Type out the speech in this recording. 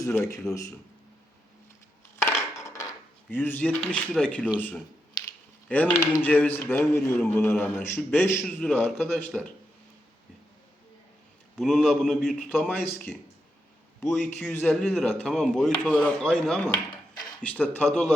Lira kilosu. 170 lira kilosu. En uygun cevizi ben veriyorum buna rağmen. Şu 500 lira arkadaşlar. Bununla bunu bir tutamayız ki. Bu 250 lira. Tamam, boyut olarak aynı ama işte tad olarak.